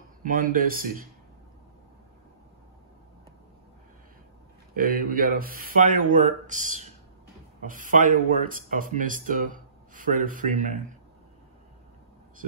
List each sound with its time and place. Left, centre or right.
0.2 s speech: right
4.7 s speech: right